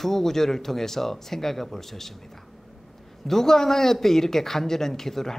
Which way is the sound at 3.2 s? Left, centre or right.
Centre.